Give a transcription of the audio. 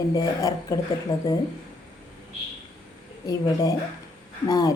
ഇതിന്റെ ഇറക്കെടുത്തിട്ടുള്ളത്. ഇവിടെ 4.